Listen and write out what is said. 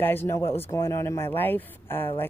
Guys know what was going on in my life. Like